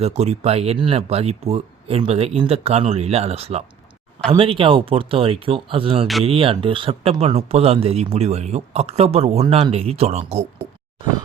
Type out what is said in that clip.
குறிப்பாக என்ன பாதிப்பு என்பதை இந்த காணொலியில் அலசலாம். அமெரிக்காவை பொறுத்த வரைக்கும் அதன் நிதியாண்டு செப்டம்பர் 30ஆம் தேதி முடிவடையும், அக்டோபர் 1ஆம் தேதி தொடங்கும்.